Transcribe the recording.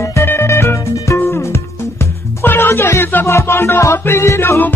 Wadonjo iso kwa bondo piny.